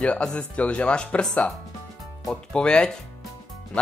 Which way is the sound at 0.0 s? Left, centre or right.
Centre.